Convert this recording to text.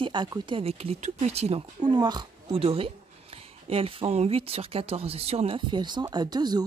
À côté avec les tout petits, donc ou noirs ou dorés. Et elles font 8 sur 14 sur 9 et elles sont à 2 €.